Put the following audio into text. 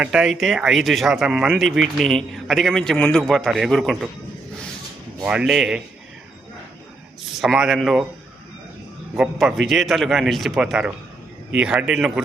అయితే 5% మంది వీటిని అధిగమించి ముందుకు పోతారు ఎగురుకుంటూ. వాళ్ళే సమాజంలో గొప్ప విజేతలుగా నిలిచిపోతారు. ఈ హర్డిల్ను.